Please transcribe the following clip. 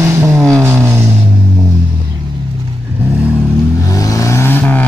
(no speech)